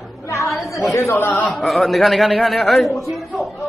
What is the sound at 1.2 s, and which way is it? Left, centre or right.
Speech, left.